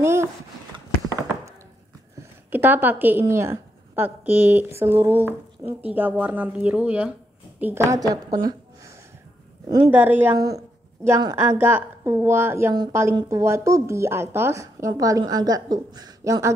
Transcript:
Ini kita pakai ini ya, pakai seluruh ini tiga warna biru ya, tiga aja pokoknya. Ini dari yang agak tua, yang paling tua itu di atas, yang paling agak tuh, yang